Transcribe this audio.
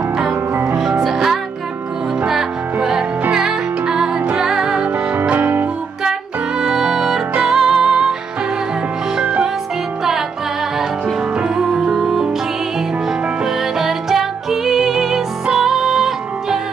Aku seakan ku tak pernah ada. Aku kan bertahan meski takkan mungkin menerjang kisahnya.